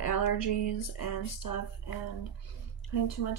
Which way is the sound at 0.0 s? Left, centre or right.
Left.